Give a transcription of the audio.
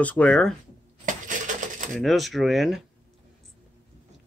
Square. And another screw in.